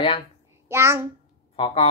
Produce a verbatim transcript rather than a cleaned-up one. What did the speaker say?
ยัง ยัง ฝอกอ.